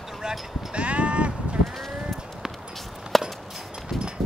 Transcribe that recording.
The racket back, turn.